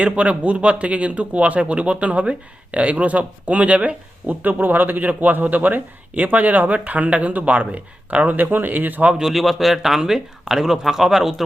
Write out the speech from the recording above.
এরপরে বুধবার থেকে কিন্তু কুয়াশায় পরিবর্তন হবে, এগুলো সব কমে যাবে। উত্তর পূর্ব ভারতে কিছুটা কুয়াশা হতে পারে। এরপর যেটা হবে, ঠান্ডা কিন্তু বাড়বে, কারণ দেখুন এই যে সব জলীয় বাষ্প টানবে আর এগুলো ফাঁকা হবে, আর উত্তর